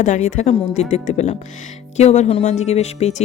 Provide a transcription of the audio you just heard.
দাঁড়িয়ে থাকা মন্দির দেখতে পেলাম। কেউ আবার হনুমানজিকে বেশ পেঁচিয়ে।